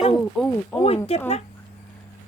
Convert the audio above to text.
โอ้โอ้ โอ้ยเจ็บนะ